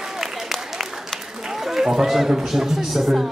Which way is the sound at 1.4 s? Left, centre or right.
Centre.